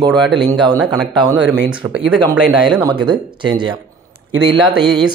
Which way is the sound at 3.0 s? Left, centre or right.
Centre.